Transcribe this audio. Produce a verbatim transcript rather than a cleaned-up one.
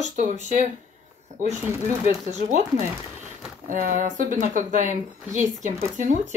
Что вообще очень любят животные, особенно когда им есть с кем потянуть.